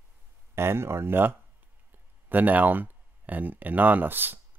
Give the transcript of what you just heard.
N or N, the noun, and enanos.